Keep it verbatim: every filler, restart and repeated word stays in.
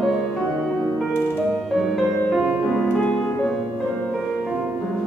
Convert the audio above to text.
(no speech)